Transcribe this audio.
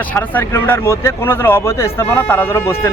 4.5 kilometre মধ্যে কোনো যেন অবৈধ স্থাপনা তারা যেন বসতে।